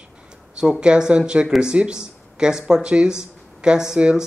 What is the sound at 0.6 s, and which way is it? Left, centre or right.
Speech, centre.